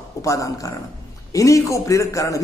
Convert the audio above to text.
उपादान कारण। इन्हीं को प्रेरक कारण।